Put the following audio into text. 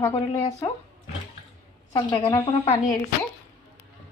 কৰি লৈ আছোঁ। চাওক, বেঙেনাৰ পৰা পানী এৰিছে।